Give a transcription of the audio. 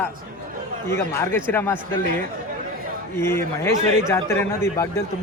ಈಗ ಮಾರ್ಗಶಿರ ಮಾಸದಲ್ಲಿ ಈ ಮಹೇಶ್ವರಿ ಜಾತ್ರೆ ಅನ್ನೋದು ಈ ಭಾಗದಲ್ಲಿ ತುಂಬ.